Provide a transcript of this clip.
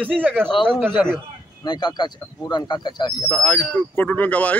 इसी जगह नहीं का पूरन का कचहरी। तो आज कोर्ट में गवाही।